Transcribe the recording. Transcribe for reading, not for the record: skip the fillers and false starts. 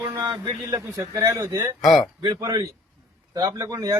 पूर्ण बीड जिल्ह्यातून शेतकरी आले होते. बीड परळी. तर आपल्याकडून या.